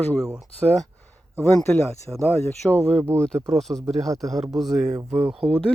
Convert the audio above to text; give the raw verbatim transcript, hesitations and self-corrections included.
Важливо, це вентиляція. Да? Якщо ви будете просто зберігати гарбузи в холодильнику,